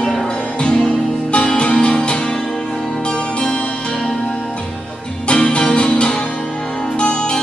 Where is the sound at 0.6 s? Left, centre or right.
Left.